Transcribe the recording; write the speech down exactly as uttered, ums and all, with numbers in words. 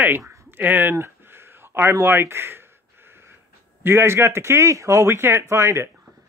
And I'm like, you guys got the key? Oh, we can't find it.